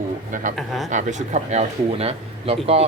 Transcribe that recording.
นะครับ อ่าฮะ เป็นชุดขับ L2 นะ แล้วก็